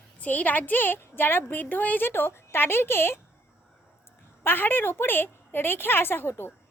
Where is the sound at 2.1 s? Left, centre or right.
Left.